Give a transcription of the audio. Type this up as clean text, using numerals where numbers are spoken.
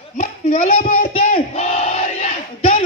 Mangalmurti.